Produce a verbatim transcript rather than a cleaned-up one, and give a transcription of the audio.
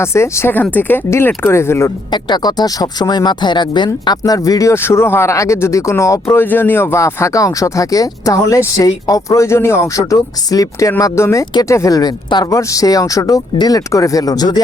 আছে সেখান থেকে ডিলিট করে ফেলুন। একটা কথা সবসময় মাথায় রাখবেন, আপনার ভিডিও শুরু হওয়ার আগে যদি কোনো অপ্রয়োজনীয় বা ফাঁকা অংশ থাকে তাহলে সেই অপ্রয়োজনীয় অংশটুক স্লিপটের মাধ্যমে কেটে ফেলবেন, তারপর সেই অংশটুক ডিলিট করে ফেলুন। যদি।